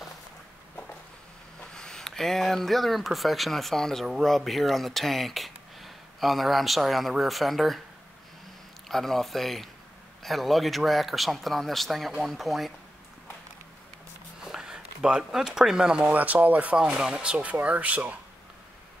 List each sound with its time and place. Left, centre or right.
1.7 s speech: centre
8.8 s speech: centre
14.4 s speech: centre
16.1 s speech: right